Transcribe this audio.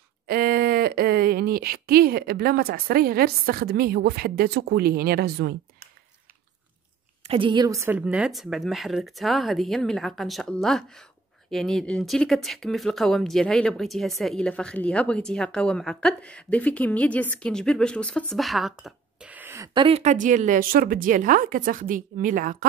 يعني حكيه بلا ما تعصريه، غير استخدميه هو في حد ذاته كوليه، يعني راه زوين. هذه هي الوصفة البنات بعد ما حركتها، هذه هي الملعقه ان شاء الله. يعني انت اللي كتحكمي في القوام ديالها، الا بغيتيها سائله فخليها، بغيتيها قوام عقد ضيفي كمية ديال السكينجبير باش الوصفة تصبح عاقده. الطريقة ديال الشرب ديالها كتاخدي ملعقة.